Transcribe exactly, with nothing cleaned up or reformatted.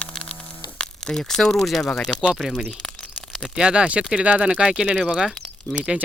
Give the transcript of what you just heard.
तर एक सौर ऊर्जा आहे बघा त्या कोपऱ्यामध्ये. तर त्या दा शेतकरी दादानं काय केलेलं आहे बघा, मी त्यांच्या.